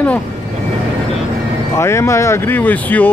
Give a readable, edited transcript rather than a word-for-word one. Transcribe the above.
I agree with you.